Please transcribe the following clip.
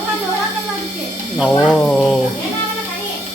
ಓ.